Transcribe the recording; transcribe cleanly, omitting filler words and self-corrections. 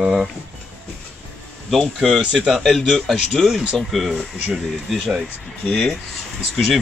Donc c'est un L2H2, il me semble que je l'ai déjà expliqué. Et ce que j'ai